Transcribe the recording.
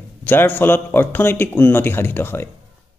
যাৰ ফলত অৰ্থনৈতিক উন্নতি সাধিত হয়।